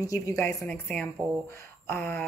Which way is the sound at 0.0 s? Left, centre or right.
Left.